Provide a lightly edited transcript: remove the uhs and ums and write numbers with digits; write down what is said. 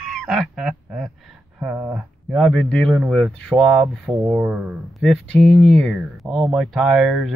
You know, I've been dealing with Schwab for 15 years. All my tires,